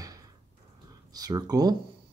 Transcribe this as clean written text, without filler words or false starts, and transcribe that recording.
Circle.